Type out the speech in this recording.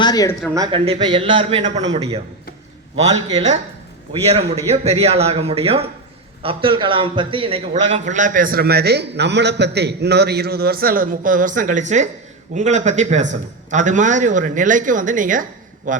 மாதிரி எடுத்துட்டோம்னா கண்டிப்பாக எல்லாருமே என்ன பண்ண முடியும், வாழ்க்கையில் உயர முடியும், பெரிய ஆளாக முடியும். அப்துல் கலாம் பற்றி இன்றைக்கி உலகம் ஃபுல்லாக பேசுகிற மாதிரி நம்மளை பற்றி இன்னொரு 20 வருஷம் அல்லது 30 வருஷம் கழித்து உங்களை பற்றி பேசணும். அது மாதிரி ஒரு நிலைக்கு வந்து நீங்கள் வர.